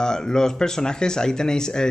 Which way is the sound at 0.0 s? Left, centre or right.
Centre.